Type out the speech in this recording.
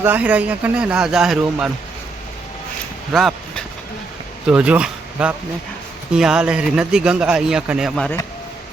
જાહેર અહીંયા કને ને આ જાહેર અમારું રાફ્ટ. તો જો રાફ્ટને અહીંયા હાલે નદી ગંગા અહીંયા કને અમારે.